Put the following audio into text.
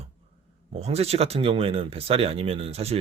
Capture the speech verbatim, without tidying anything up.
뭐 황새치 같은 경우에는 뱃살이 아니면은 사실.